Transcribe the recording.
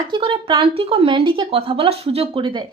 কি করে প্রান্তিক ও ম্যান্ডিকে কথা বলার সুযোগ করে দেয়।